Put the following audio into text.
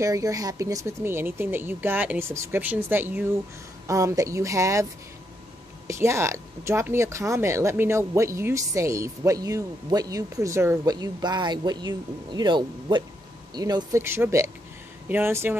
Share your happiness with me. Anything that you got, any subscriptions that you have, yeah, drop me a comment. Let me know what you save, what you preserve, what you buy, what you flicks your bic. You know what I'm saying?